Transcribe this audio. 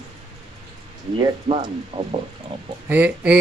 Yes, ma'am. Opo. Opo. Eh,